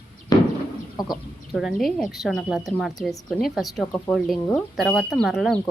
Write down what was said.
ఒక చూడండి, ఎక్స్ట్రా ఉన్న క్లాత్ మడత వేసుకుని ఫస్ట్ ఒక ఫోల్డింగు, తర్వాత మరలా ఇంకో.